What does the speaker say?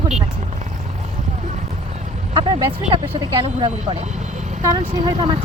ঘড়ি পাচ্ছি। আপনার বেস্ট ফ্রেন্ড আপনার সাথে কেন ঘোরাঘুরি করে? কারণ সে হয়তো আমার।